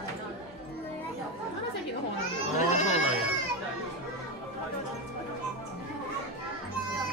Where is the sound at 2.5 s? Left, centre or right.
Left.